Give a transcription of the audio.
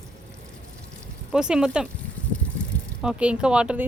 పోసి మొత్తం. ఓకే, ఇంకా వాటర్.